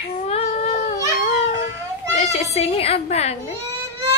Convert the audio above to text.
She's singing abang.